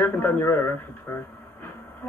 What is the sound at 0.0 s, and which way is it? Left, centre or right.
Speech, left.